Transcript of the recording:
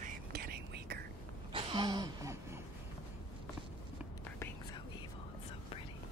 I am getting weaker. For being so evil, it's so pretty.